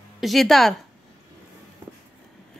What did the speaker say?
جدار.